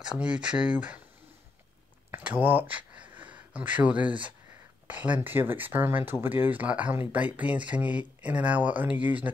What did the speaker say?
On YouTube to watch. I'm sure there's plenty of experimental videos like how many baked beans can you eat in an hour only using a